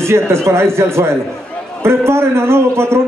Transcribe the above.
Suficientes para irse al suelo. Preparen al nuevo patrón.